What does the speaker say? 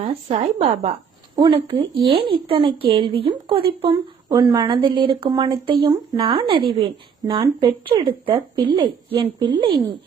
சாய்பாபா. உனக்கு ஏன் இத்தனை கேள்வியும் கொதிப்பும்? உன் மனதில் இருக்கும் அனைத்தையும் நான் அறிவேன். நான் பெற்றெடுத்த பிள்ளை, என் பிள்ளை நீ.